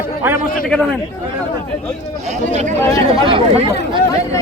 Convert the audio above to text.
আগে 500 টাকা জানেন।